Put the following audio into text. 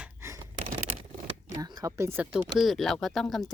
นะเขาเป็นศัตรูพืชเราก็ต้องกำ